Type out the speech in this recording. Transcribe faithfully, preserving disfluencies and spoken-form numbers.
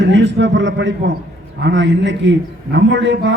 News பேப்பர்ல படிப்போம். ஆனா இன்னைக்கு நம்மளுடைய.